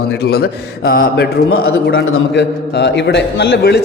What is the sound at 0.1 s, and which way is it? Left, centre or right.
Speech, left.